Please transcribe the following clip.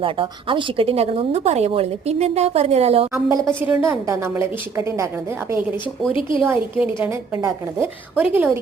കേട്ടോ. ആ വിഷുക്കട്ടി ഉണ്ടാക്കണം ഒന്ന് പറയുമ്പോൾ പിന്നെന്താ പറഞ്ഞുതരാലോ. അമ്പലപ്പച്ചരി കൊണ്ടാണ് കേട്ടോ നമ്മൾ വിഷുക്കട്ടി ഉണ്ടാക്കുന്നത്. അപ്പോൾ ഏകദേശം 1 കിലോ അരിക്ക് വേണ്ടിയിട്ടാണ് ഇപ്പം ഉണ്ടാക്കുന്നത്. 1 കിലോ.